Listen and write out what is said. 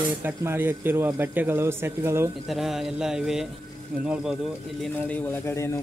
Cut ಮಾಡಿ ಇಟ್ಟಿರುವ ಬಟ್ಟೆಗಳು, ಸೆಟ್ಗಳು ಈ ತರ ಎಲ್ಲ ಇವೆ, ನೀವು ನೋಡ್ಬೋದು. ಇಲ್ಲಿ ನೋಡಿ ಒಳಗಡೆನು.